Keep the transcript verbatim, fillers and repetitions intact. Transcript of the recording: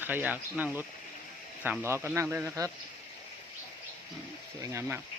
ใครอยากนั่งรถ สามล้อก็นั่งได้นะครับ อืมสวยงามมาก